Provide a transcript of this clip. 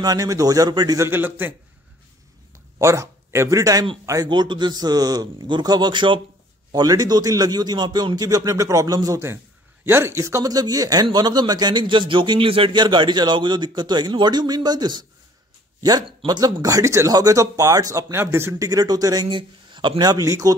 आने में 2000 रुपए डीजल के लगते हैं। और every time I go to this Gurkha workshop, already 2-3 लगी होती वहां पे, उनकी भी अपने अपने प्रॉब्लम्स होते हैं यार। इसका मतलब ये, and one of the mechanic just jokingly said कि यार गाड़ी चलाओगे तो दिक्कत तो आएगी। What do you mean by this यार? मतलब गाड़ी चलाओगे तो पार्ट्स अपने आप डिसइंटीग्रेट होते रहेंगे, अपने आप लीक।